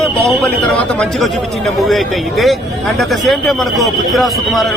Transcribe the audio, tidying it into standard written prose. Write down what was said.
బాహుబలి తర్వాత మంచిగా చూపించిన మూవీ అయితే ఇదే. And at the same time మనకు పృథ్వీరాజ్ సుకుమారన్.